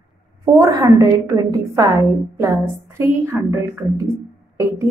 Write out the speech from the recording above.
425 plus 380.